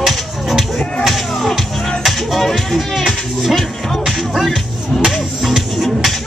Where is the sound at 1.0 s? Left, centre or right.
Centre.